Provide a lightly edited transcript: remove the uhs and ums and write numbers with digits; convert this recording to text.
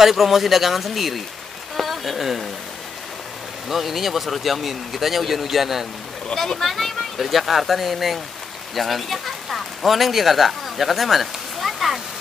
Kali promosi dagangan sendiri. No, ininya bos harus jamin. Kitanya hujan-hujanan. Dari mana emang? Dari Jakarta nih, Neng. Jangan. Dari Jakarta. Oh, Neng di Jakarta. Jakarta mana? Di selatan.